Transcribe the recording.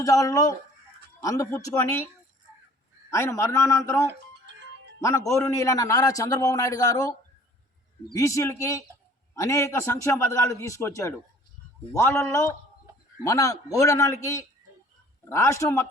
జాలలో అందుపుచ్చుకొని ఆయన మరణానంతరం మన గౌరవనీయులైన నారా చంద్రబాబు నాయుడు గారు బీసీలకి అనేక సంక్షేమ పథకాలు తీసుకొచ్చాడు. వాళ్ళల్లో మన గౌడనాలకి రాష్ట్రం మొత్తం.